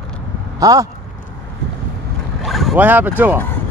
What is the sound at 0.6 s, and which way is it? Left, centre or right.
Speech, centre.